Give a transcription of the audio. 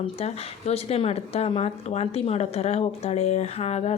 ಅಂತ ಯೋಚನೆ ಮಾಡುತ್ತಾ ವಾಂತಿ ಮಾಡೋ ಥರ ಹೋಗ್ತಾಳೆ. ಆಗ.